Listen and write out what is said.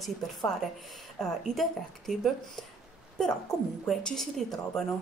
Per fare i detective, però comunque ci si ritrovano.